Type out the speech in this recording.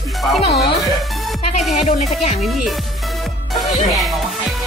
พี่หมอ ถ้าใครแพ้โดนอะไรสักอย่างไหมพี่ แกบอกว่าใครแพ้